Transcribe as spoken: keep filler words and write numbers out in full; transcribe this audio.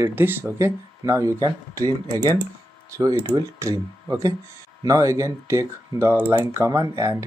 This. Okay, now you can trim again, so it will trim. Okay, now again take the line command and